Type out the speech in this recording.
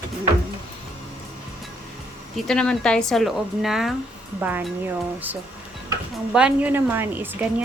Dito naman tayo sa loob ng banyo. So, ang banyo naman is ganyan.